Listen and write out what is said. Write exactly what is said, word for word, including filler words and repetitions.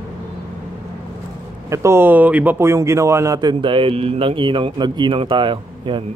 Ito, iba po yung ginawa natin dahil nang inang, nag-inang tayo. Yan.